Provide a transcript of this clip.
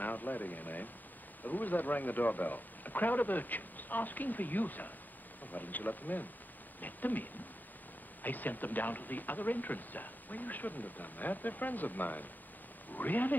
Out late again, eh? Who was that rang the doorbell? A crowd of urchins asking for you, sir. Well, why didn't you let them in? Let them in? I sent them down to the other entrance, sir. Well, you shouldn't have done that. They're friends of mine. Really?